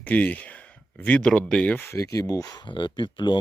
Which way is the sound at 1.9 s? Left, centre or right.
Left.